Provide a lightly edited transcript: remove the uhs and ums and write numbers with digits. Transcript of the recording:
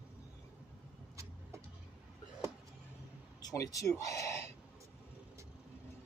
22.